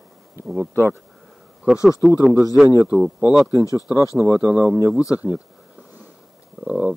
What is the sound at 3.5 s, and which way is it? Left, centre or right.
Speech, left.